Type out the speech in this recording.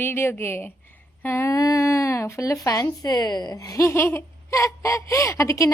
ವಿಡಿಯೋಗೆ. ಹಾಂ, full fans ಅದಕ್ಕೆ.